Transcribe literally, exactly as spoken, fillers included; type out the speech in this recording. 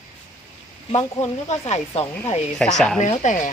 บางคนเขาก็ใส่สองใส่ ใส่สาม แล้วแต่